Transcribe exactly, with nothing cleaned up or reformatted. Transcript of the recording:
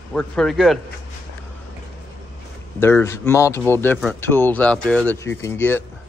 Worked pretty good. There's multiple different tools out there that you can get.